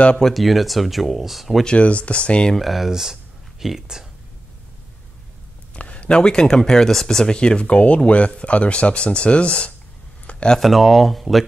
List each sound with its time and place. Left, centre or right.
0.2 s speech: centre
1.8 s speech: left
2.5 s speech: centre
5.8 s speech: left; by 7.3 s centre
7.3 s speech: left
10.3 s a sound: left
10.6 s speech: centre